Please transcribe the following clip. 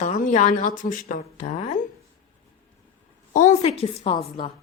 yani 64'ten 18 fazla.